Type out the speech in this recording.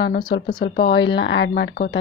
ನಾನು ಸ್ವಲ್ಪ ಸ್ವಲ್ಪ ಆಯಿಲ್ನ ಆ್ಯಡ್ ಮಾಡ್ಕೋತಾ.